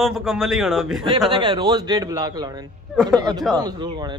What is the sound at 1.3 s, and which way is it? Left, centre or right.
A man's voice, centre.